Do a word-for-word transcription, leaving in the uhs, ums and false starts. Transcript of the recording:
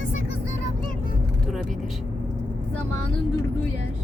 Sakız durabilir mi? Durabilir. Zamanın durduğu yer.